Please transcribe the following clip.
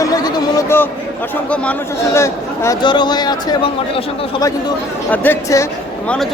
কিন্তু মূলত অসংখ্য মানুষ আসলে জড়ো হয়ে আছে এবং অসংখ্য সবাই কিন্তু দেখছে মানুষ।